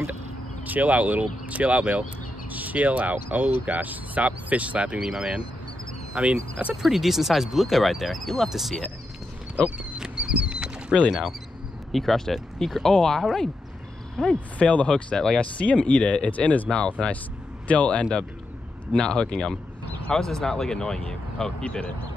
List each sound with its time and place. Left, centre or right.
0.7 s speech: right
5.0 s speech: centre
6.1 s speech: right
6.7 s speech: centre
9.9 s a sound: centre
11.1 s speech: centre; by 15.1 s left
15.1 s speech: centre
15.5 s speech: left
16.3 s speech: left
16.6 s speech: centre
21.6 s speech: left